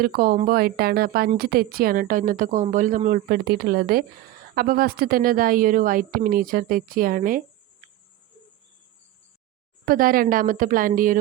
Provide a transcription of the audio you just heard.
ഒരു കോംബോ ആയിട്ടാണ്. അപ്പോൾ 5 തെച്ചിയാണ് കേട്ടോ ഇന്നത്തെ കോംബോയിൽ നമ്മൾ ഉൾപ്പെടുത്തിയിട്ടുള്ളത്. അപ്പോൾ ഫസ്റ്റ് തന്നെ ഇതാ ഈ ഒരു വൈറ്റ് മിനിയേച്ചർ തെച്ചിയാണ്. ഇപ്പോൾ ഇതാ രണ്ടാമത്തെ പ്ലാന്റ് ഈ ഒരു